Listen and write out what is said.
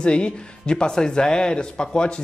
Aí de passagens aéreas, pacotes.